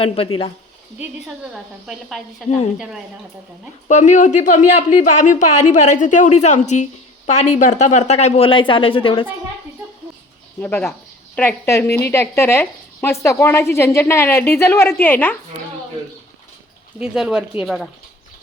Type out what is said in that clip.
गणपतीला. 1.5 दिवसाचा जातात पहिले, 5 दिवसाचा आमच्या रोयाला होता ना. पमी होती, पमी आपली. आम्ही पाणी भरायचो तेवढीच आमची. पाणी भरता भरता काय बोलायचं चालायचं तेवढंच. हे बघा, tractor, mini tractor आहे मस्त. कोणाची झंझट नाही. डिझेलवरती आहे ना? डिझेलवरती आहे बघा.